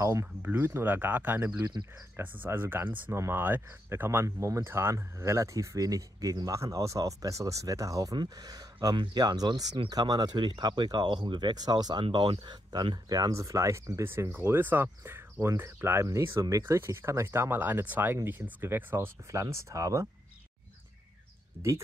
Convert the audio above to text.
Kaum Blüten oder gar keine Blüten. Das ist also ganz normal. Da kann man momentan relativ wenig gegen machen, außer auf besseres Wetter hoffen. Ja, ansonsten kann man natürlich Paprika auch im Gewächshaus anbauen. Dann werden sie vielleicht ein bisschen größer und bleiben nicht so mickrig. Ich kann euch da mal eine zeigen, die ich ins Gewächshaus gepflanzt habe. Die